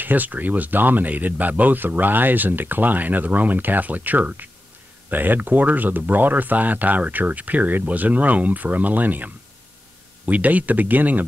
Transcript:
History was dominated by both the rise and decline of the Roman Catholic Church. The headquarters of the broader Thyatira Church period was in Rome for a millennium. We date the beginning of